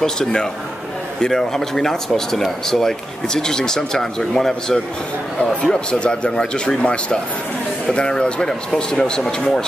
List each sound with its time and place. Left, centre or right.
0.0 s speech: centre